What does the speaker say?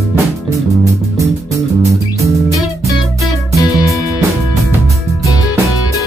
(no speech)